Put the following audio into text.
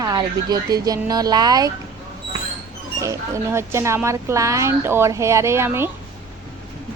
আর ভিডিওটির জন্য লাইক। উনি হচ্ছেন আমার ক্লায়েন্ট, ওর হেয়ারে আমি।